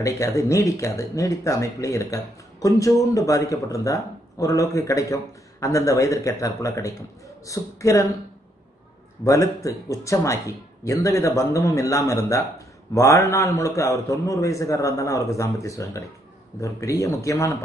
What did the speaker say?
கிடைக்காது, நீடிக்காது, நீடித்த அமைப்பிலே இருக்காது. கொஞ்சோண்டு பாதிக்கப்பட்டிருந்தா ஓரளவுக்கு கிடைக்கும், அந்தந்த வயதிற்கேற்றாற்போல கிடைக்கும். சுக்கிரன் வலுத்து உச்சமாகி எந்தவித பங்கமும் இல்லாமல் இருந்தால் வாழ்நாள் முழுக்க அவர் 90 வயசுக்காரராக இருந்தாலும் அவருக்கு சாம்பத்திய சுகம் கிடைக்கும். இது ஒரு பெரிய முக்கியமான.